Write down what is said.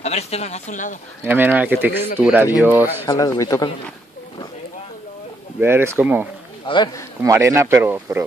A ver, Esteban, haz un lado. Mira, mira, mira qué textura, Dios. Jala, güey, tócalo. Ver, es como, A ver. Como arena, pero.